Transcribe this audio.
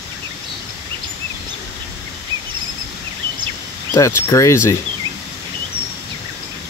That's crazy.